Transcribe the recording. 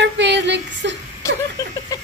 Her face like.